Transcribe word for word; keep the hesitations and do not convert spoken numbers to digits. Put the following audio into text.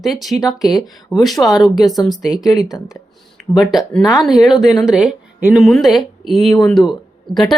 ಚೀನಾಕ್ಕೆ ವಿಶ್ವ ಆರೋಗ್ಯ ಸಂಸ್ಥೆ ಕೇಳಿತಂತೆ. ಬಟ್ ನಾನು ಹೇಳೋದೇನೆಂದರೆ, ಇನ್ನು ಮುಂದೆ ಈ ಒಂದು ಘಟನೆ.